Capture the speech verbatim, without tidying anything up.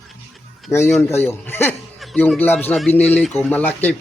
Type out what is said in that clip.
Ngayon kayo. Yung gloves na binili ko, malaki.